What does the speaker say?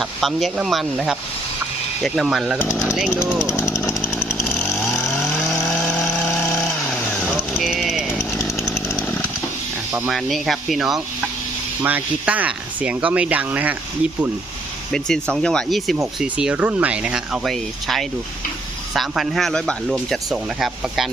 ครับปั๊มแยกน้ำมันนะครับ แยกน้ำมันแล้วก็เร่งดู โอเค ประมาณนี้ครับพี่น้อง มากีต้าเสียงก็ไม่ดังนะฮะ ญี่ปุ่นเบนซิน 2 จังหวะ 26 ซีซีรุ่นใหม่นะฮะ เอาไปใช้ดู 3,500 บาทรวมจัดส่งนะครับ ประกัน